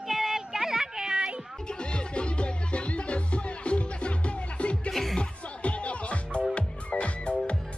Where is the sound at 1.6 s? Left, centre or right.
Left.